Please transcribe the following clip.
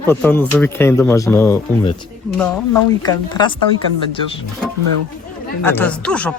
Potem z weekendu można umyć. No, na weekend. Raz na weekend będziesz mył. A to jest dużo.